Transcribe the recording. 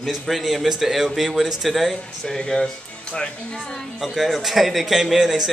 Miss Brittany and Mr. LB with us today. Say hey, guys. Hi. Okay. They came in. They said.